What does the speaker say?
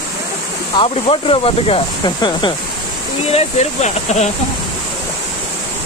அப்படி போட்டுருவ பாத்துக்க. செருப்பா.